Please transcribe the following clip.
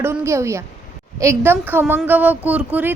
काढून घेऊया. एकदम खमंग व कुरकुरीत.